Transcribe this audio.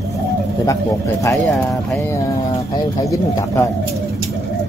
Thì bắt buộc thì phải dính một cặp thôi.